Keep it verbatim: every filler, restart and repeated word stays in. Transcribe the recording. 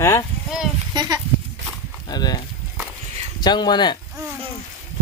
Ha? Are. Chang mana?